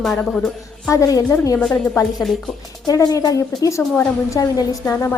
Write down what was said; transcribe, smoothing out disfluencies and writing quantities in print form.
ಮಾಡಬಹುದು. ಆದರೆ ಎಲ್ಲರೂ ನಿಯಮಗಳನ್ನು ಪಾಲಿಸಬೇಕು. ಎರಡನೆಯದಾಗಿ, ಪ್ರತಿ ಸೋಮವಾರ ಮುಂಜಾವಿನಲ್ಲಿ ಸ್ನಾನ.